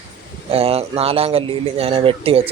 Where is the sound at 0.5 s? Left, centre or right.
Right.